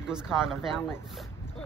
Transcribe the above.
Was called a Valence.